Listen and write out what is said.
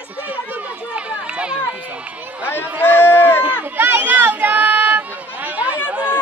Dai, Laura!